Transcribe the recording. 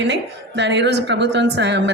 దాని ఈరోజు ప్రభుత్వం.